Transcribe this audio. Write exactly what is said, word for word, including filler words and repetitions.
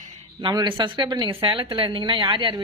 நம்மளுடைய சப்ஸ்கிரைபர் நீங்கள் சேலத்தில் இருந்தீங்கன்னா யார் யார்.